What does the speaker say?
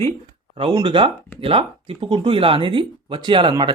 రౌండ్గా ఇలా తిప్పుకుంటూ ఇలా అనేది వచ్చేయాలన్నమాట.